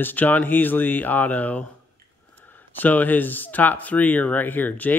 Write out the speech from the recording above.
This John Heasley auto. So his top three are right here. J.